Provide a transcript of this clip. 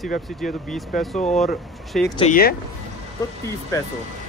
वेप्सी चाहिए तो 20 पैसों और शेक चाहिए तो 30 पैसों।